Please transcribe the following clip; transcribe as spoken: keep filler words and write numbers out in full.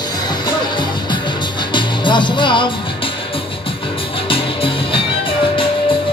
Last round.